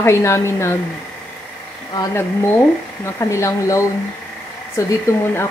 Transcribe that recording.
Bahay namin nag-mow ng kanilang lawn. So dito muna.